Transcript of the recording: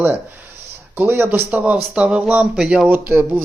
Але коли я доставав, ставив лампи, я от був.